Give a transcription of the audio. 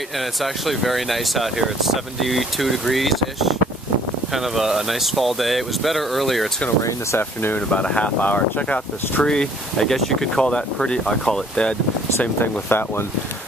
And it's actually very nice out here. It's 72 degrees-ish. Kind of a nice fall day. It was better earlier. It's going to rain this afternoon about a half hour. Check out this tree. I guess you could call that pretty. I call it dead. Same thing with that one.